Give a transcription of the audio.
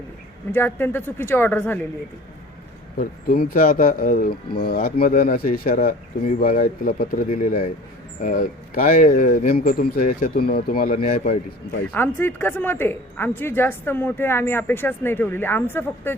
म्हणजे अत्यंत चुकीची ऑर्डर झालेली आहे ती. पण तुमचा आता आत्मदहनाचा इशारा तुम्ही विभाग आयुक्ताला पत्र दिलेलं आहे. काय नेमकं तुमचं याच्यातून तुम्हाला न्याय पाहिजे? आमचं इतकंच मत आहे, आमची जास्त मोठे आम्ही अपेक्षाच नाही ठेवलेली. आमचं फक्त.